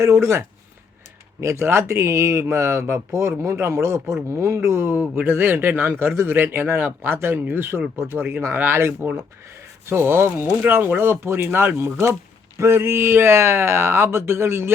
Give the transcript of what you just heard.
சரி விடுங்க. நேற்று ராத்திரி போர், மூன்றாம் உலகப் போர் மூண்டு விடுது என்று நான் கருதுகிறேன். ஏன்னா நான் பார்த்த நியூஸ்கள் பொறுத்த வரைக்கும் நான் வேலைக்கு போகணும். ஸோ மூன்றாம் உலகப் போரினால் மிகப்பெரிய ஆபத்துகள்.